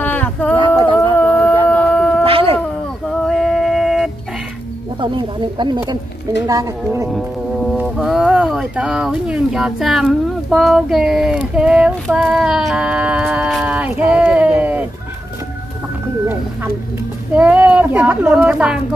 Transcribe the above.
Ôi, tao nhưng giọt sang bao ghê khêu vai khê. Thế giọt lô sang.